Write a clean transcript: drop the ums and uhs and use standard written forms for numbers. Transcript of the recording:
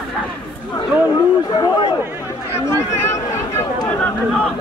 Don't lose ball.